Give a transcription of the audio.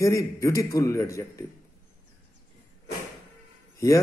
Very beautiful adjective. Here.